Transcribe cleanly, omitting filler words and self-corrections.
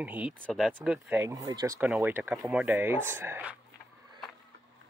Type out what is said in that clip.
Heat, so that's a good thing. We're just gonna wait a couple more days.